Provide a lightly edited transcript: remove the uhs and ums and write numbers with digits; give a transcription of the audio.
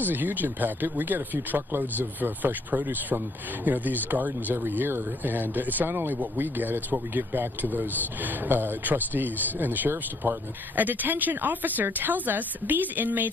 This is a huge impact. We get a few truckloads of fresh produce from these gardens every year, and it's not only what we get, it's what we give back to those trustees and the sheriff's department. A detention officer tells us these inmates